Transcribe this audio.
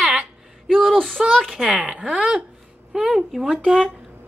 Your little sock hat, huh? You want that?